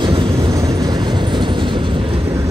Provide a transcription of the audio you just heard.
(no speech)